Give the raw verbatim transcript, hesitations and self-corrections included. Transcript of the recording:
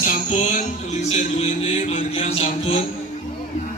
Sampun, lingsir duwene margiang sampun.